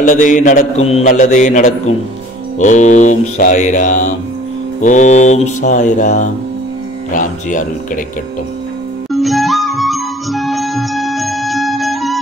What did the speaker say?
நல்லதே நடக்கும், நல்லதே நடக்கும். ஓம் சாய்ராம், ஓம் சாய்ராம். ராம்ஜி அருள் கிடைக்கட்டும்.